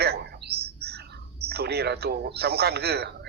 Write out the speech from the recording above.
ลง ตัวนี้ล่ะตัวสำคัญคือ